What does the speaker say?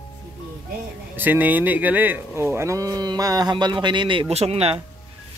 Si Nini. Si Nini gali. O, anong mahambal mo kay Nini? Busong na.